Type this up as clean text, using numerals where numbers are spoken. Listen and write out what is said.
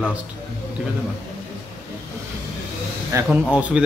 Last, ঠিক আছে না? এখন অসুবিধা।